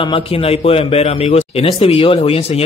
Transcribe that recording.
La máquina ahí pueden ver, amigos. En este video les voy a enseñar.